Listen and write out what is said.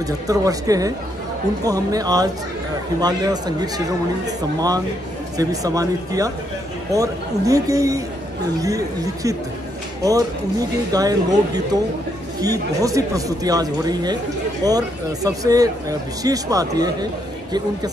75 वर्ष के हैं, उनको हमने आज हिमालय संगीत शिरोमणि सम्मान से भी सम्मानित किया और उन्हीं के ही लिखित और उन्हीं के गाए लोकगीतों की बहुत सी प्रस्तुति आज हो रही है। और सबसे विशेष बात यह है कि उनके।